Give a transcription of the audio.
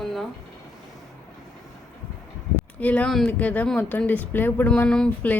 ఇలా ఉంది కదా మొత్తం డిస్ప్లే. ఇప్పుడు మనం ప్లే.